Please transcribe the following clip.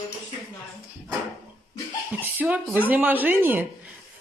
Я точно знаю. Все, в изнеможении?